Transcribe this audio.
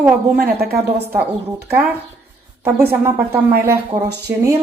Бо у мене така доста у грудках, та би ся вона пак там май легко розчинила.